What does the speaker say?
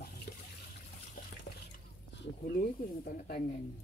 Gulu iku sing tengeng.